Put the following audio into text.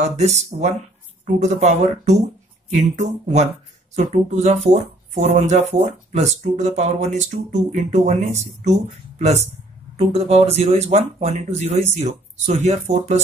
This 1, 2 to the power 2 into 1. So 2 2s are 4, 4 1s are 4, plus 2 to the power 1 is 2, 2 into 1 is 2, plus 2 to the power 0 is 1, 1 into 0 is 0. So here 4 plus